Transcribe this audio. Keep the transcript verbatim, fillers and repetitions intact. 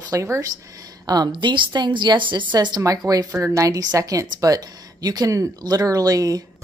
Flavors. Um, these things, yes, it says to microwave for ninety seconds, but you can literally